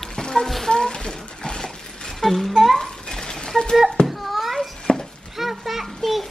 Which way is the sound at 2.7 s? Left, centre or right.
Centre.